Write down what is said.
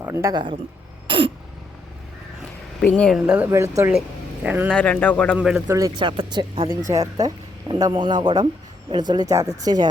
തൊണ്ട കാറുന്നു. പിന്നെ ഇടേണ്ടത് വെളുത്തുള്ളി. രണ്ടോ രണ്ടോ കുടം വെളുത്തുള്ളി ചതച്ച് അതും ചേർത്ത്, രണ്ടോ മൂന്നോ കുടം വെളുത്തുള്ളി ചതച്ച്.